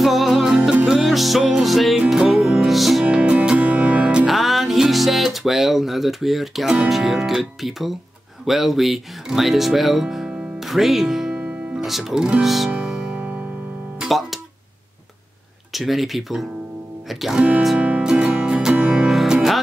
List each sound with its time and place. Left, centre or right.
0.0 s music: centre
3.0 s music: right
3.8 s music: centre
4.3 s music: centre
6.9 s speech: centre
11.3 s music: right
11.8 s speech: centre
12.4 s music: centre
13.1 s music: right
13.9 s guitar: centre
15.7 s speech: centre
17.7 s music: right
18.9 s music: centre